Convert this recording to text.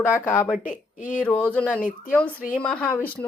కాబట్టి ఈ రోజున నిత్యం శ్రీ మహావిష్ణువు.